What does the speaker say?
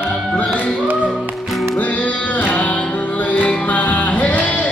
Place where I can lay my head.